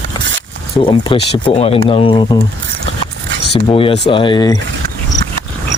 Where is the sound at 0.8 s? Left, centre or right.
Centre.